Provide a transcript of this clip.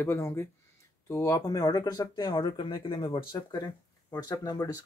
होंगे। तो आप हमें ऑर्डर कर सकते हैं। ऑर्डर करने के लिए हमें व्हाट्सएप करें। WhatsApp number.